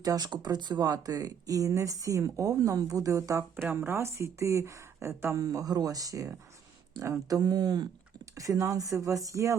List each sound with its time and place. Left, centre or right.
0.0 s speech: right
3.5 s speech: right
5.4 s speech: right
8.4 s speech: right